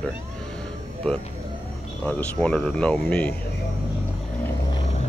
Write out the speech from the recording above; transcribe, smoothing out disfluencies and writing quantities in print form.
But I just wanted her to know me.